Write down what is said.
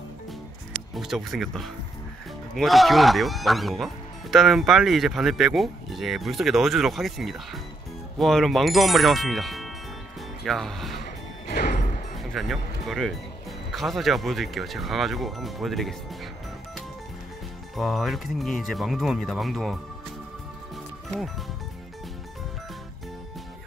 오, 진짜 못생겼다. 뭔가 좀 귀여운데요, 망둥어가? 일단은 빨리 이제 바늘 빼고 이제 물속에 넣어주도록 하겠습니다. 와, 이런 망둥어 한 마리 잡았습니다. 야, 잠시만요. 이거를 가서 제가 보여드릴게요. 제가 가가지고 한번 보여드리겠습니다. 와, 이렇게 생긴 이제 망둥어입니다. 망둥어. 오.